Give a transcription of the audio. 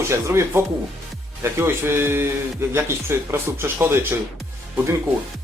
Jak zrobię wokół jakiejś po prostu przeszkody czy budynku.